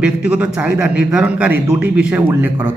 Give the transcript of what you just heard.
ব্যক্তিগত চাহিদা নির্ধারণকারী দুটি বিষয় উল্লেখ করো।